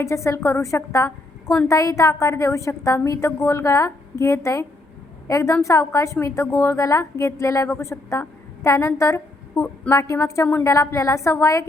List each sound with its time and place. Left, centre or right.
0.0 s a woman's voice: left